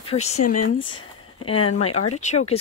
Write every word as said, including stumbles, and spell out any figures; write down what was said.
Persimmons, and my artichoke is